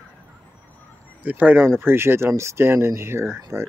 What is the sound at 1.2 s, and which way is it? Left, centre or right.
Speech, centre.